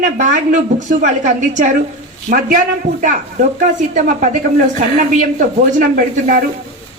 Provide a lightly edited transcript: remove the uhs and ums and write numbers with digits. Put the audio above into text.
బ్యాగ్లు, బుక్స్ వాళ్ళకి అందించారు. మధ్యాహ్నం పూట డొక్కా సీతమ్మ పథకంలో సన్న బియ్యంతో భోజనం పెడుతున్నారు.